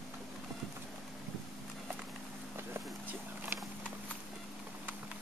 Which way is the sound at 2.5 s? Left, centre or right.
Right.